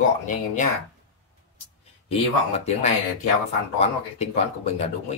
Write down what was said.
Gọn nha anh em nhá. Hy vọng là tiếng này theo cái phán đoán và cái tính toán của mình là đúng.